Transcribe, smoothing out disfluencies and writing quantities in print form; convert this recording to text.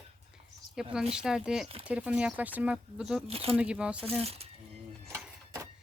Yapılan işlerde telefonu yaklaştırmak butonu gibi olsa, değil mi?